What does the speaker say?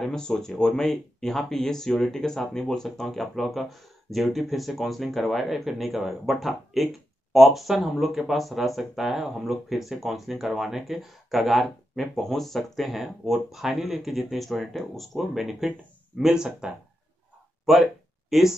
में सोचे। और मैं यहाँ पे ये श्योरिटी के साथ नहीं बोल सकता हूँ कि आप लोगों का जेयूटी फिर से काउंसलिंग करवाएगा या फिर नहीं करवाएगा, बट हाँ एक ऑप्शन हम लोग के पास रह सकता है, हम लोग फिर से काउंसलिंग करवाने के कगार में पहुंच सकते हैं और फाइनल ईयर के जितने स्टूडेंट है उसको बेनिफिट मिल सकता है। पर इस